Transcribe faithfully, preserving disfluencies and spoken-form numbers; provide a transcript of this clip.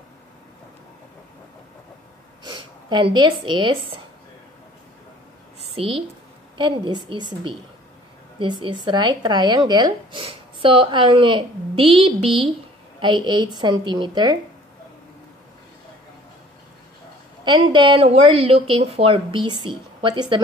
And this is C, and this is B. This is right triangle. So, ang D B ay eight centimeter. And then, we're looking for B C. What is the